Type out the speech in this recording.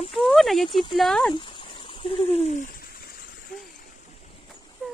Ampun, ayo Ciblon.